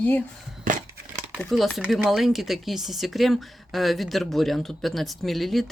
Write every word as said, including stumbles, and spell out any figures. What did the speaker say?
І купила собі маленький такий C C крем е, від Erborian. Тут п'ятнадцять мілілітрів.